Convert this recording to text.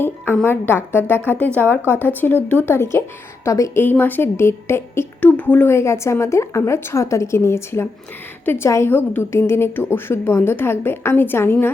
আমার ডাক্তার দেখাতে যাওয়ার কথা ছিল 2 তারিখে, তবে এই মাসের ডেটটা একটু ভুল হয়ে গেছে আমাদের, আমরা 6 তারিখে নিয়েছিলাম। তো যাই হোক, 2-3 দিন একটু ওষুধ বন্ধ থাকবে। আমি জানি না।